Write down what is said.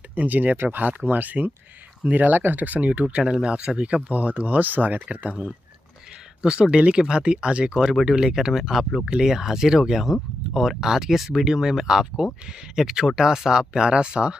Engineer Prabhat Kumar Singh Nirala construction YouTube channel में आप सभी का बहुत बहुत स्वागत करता हूं। दोस्तों, डेली के भांति आज एक और वीडियो लेकर मैं आप लोग के लिए हाजिर हो गया हूं। और आज के इस वीडियो में मैं आपको एक छोटा सा प्यारा सा